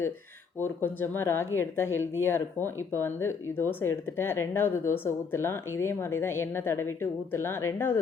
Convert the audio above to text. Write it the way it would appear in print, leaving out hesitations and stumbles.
ஒரு கொஞ்சமாக ராகி எடுத்தால் ஹெல்த்தியாக இருக்கும். இப்போ வந்து தோசை எடுத்துட்டேன். ரெண்டாவது தோசை ஊற்றலாம். இதே மாதிரி தான் எண்ணெய் தடவிட்டு ஊற்றலாம். ரெண்டாவது.